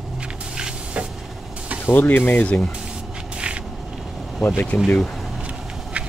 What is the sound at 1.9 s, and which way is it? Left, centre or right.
Speech, left.